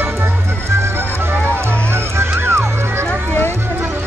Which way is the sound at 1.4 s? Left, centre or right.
Right.